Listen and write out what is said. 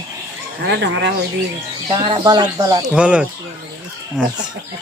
Añára dhoóñra hoi di. Dhoóñra bolod, bolod. Bolod. Accá.